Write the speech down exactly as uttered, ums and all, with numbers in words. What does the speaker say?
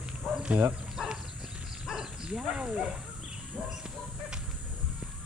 Yep. Yow.